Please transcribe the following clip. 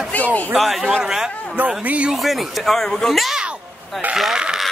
All right, you want to rap? No, me, you, Vinny. All right, we'll go. Now! All right.